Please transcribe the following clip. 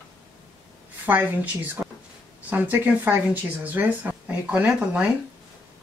5 inches. So I'm taking 5 inches as well. So you connect the line.